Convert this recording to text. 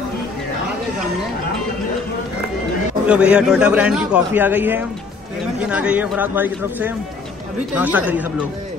तो भैया Toyota brand की कॉफ़ी आ गई है, नमकीन आ गई है फराज भाई की तरफ से। नाश्ता करिए सब लोग।